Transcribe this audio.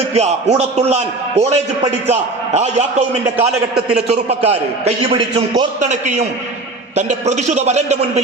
കൂടത്തുള്ളാൻ കോളേജിൽ പഠിച്ച ആ യാക്കൗമിന്റെ കാലഘട്ടത്തിലെ ചെറുപ്പക്കാര് കൈപിടിച്ചും കോർത്തിണക്കിയും തന്റെ പ്രതിശ്രുത വരന്റെ മുൻപിൽ.